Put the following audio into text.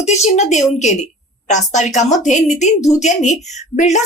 स्मृतिचिन्ह देऊन केले. प्रास्ताविकामध्ये नितीन धूत यांनी बिल्डर.